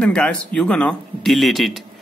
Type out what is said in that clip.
Then guys, you're gonna delete it.